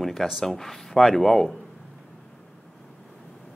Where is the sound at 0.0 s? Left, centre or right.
Centre.